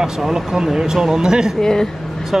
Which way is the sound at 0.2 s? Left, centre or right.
Centre.